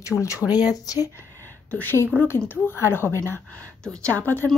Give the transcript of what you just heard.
চুল ঝরে যাচ্ছে, তো সেইগুলো কিন্তু আর হবে না। তো চা পাতার।